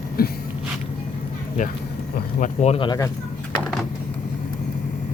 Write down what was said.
เดี๋ยว วัดโวลต์ก่อนแล้วกัน